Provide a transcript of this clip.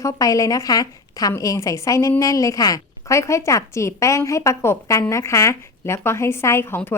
เข้าไปเลยนะคะทำเองใส่ไส้แน่น ๆ เลยค่ะ ค่อยๆ จับจีบแป้งให้ประกบกันนะคะ แล้วก็ให้ไส้ของถั่ว